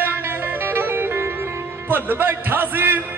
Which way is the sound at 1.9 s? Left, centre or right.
Right.